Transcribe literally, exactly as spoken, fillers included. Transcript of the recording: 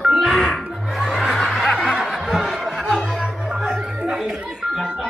Nah. Ganteng.